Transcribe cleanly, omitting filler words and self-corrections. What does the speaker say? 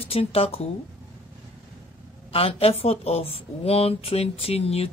Lifting tackle, an effort of 120 N.